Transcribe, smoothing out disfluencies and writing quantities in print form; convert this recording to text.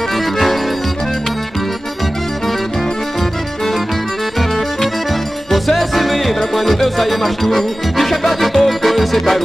Você se lembra quando eu saí mais tu, de chapéu de coco você caiu.